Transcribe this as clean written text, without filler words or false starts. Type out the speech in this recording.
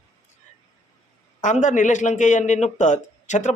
आमदार निलेश लंके यांनी नुकतंच छत्रपती.